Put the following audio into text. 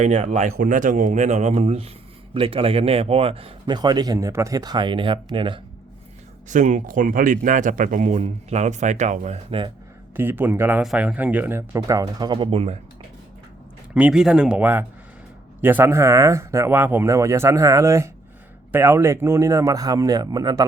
เนี่ยหลายคนน่าจะงงแน่นอนว่ามัน เหล็กอะไรกันแน่ เพราะว่าไม่ค่อยได้เห็นในประเทศไทยนะครับเนี่ยนะ ซึ่งคนผลิตน่าจะไปประมูลรางรถไฟเก่ามานะที่ญี่ปุ่นก็รางรถไฟค่อนข้างเยอะนะเก่าๆเนี่ยเขาก็ประมูลมา มีพี่ท่านหนึ่งบอกว่า อย่าสรรหานะว่าผมนะว่าอย่าสรรหาเลย ไปเอาเหล็กนู่นนี่นะมาทำเนี่ยมันอันต